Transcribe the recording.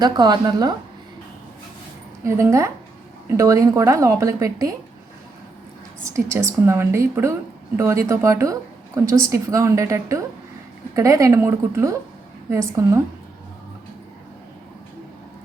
కార్నర్లో ఈ విధంగా డోరీని కూడా లోపలికి పెట్టి స్టిచ్ చేసుకుందామండి. ఇప్పుడు డోరీతో పాటు కొంచెం స్టిఫ్గా ఉండేటట్టు ఇక్కడే 2-3 కుట్లు వేసుకుందాం.